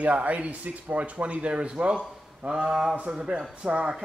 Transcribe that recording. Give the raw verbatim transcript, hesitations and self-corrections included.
Uh, eighty-six by twenty there as well. Uh, so there's about uh, a